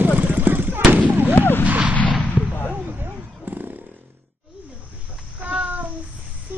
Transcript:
Com.